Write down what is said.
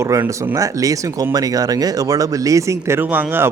போடுறேன்னு சொன்னால் லீசிங் கம்பெனிக்காரங்க எவ்வளவு லீசிங் தருவாங்க.